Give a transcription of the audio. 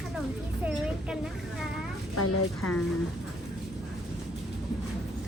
ขนมที่เซเว่นกันนะคะ ไปเลยค่ะ